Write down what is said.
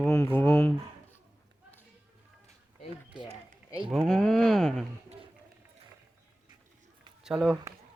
Boom boom. এই দেখ, এই। বুম। চলো।